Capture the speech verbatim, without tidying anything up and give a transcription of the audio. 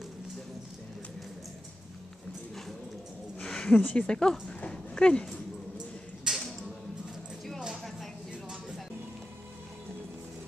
She's like, oh, good. Do you want to walk outside and do it alongside?